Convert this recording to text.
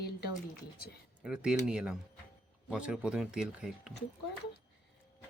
তেলটাও দিয়ে দিয়েছে। একটু তেল নিয়ে এলাম, বছরের প্রথমে তেল খাই একটু। চুপ করো তো।